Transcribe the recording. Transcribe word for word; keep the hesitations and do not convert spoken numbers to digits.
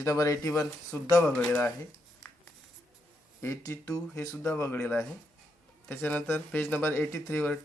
Number eighty one सुद्धा वगळलेला आहे. Eighty two हे सुद्धा वगळलेलं आहे. त्याच्यानंतर page number eighty थ्रीवर.